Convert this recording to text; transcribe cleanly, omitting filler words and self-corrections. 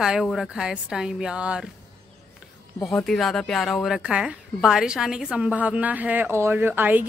हो रखा है इस टाइम यार, बहुत ही ज़्यादा प्यारा हो रखा है। बारिश आने की संभावना है और आएगी।